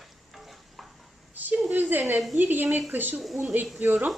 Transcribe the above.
Şimdi üzerine bir yemek kaşığı un ekliyorum.